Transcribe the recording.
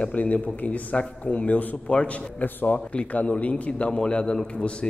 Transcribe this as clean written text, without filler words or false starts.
Aprender um pouquinho de saque com o meu suporte, é só clicar no link, dar uma olhada no que você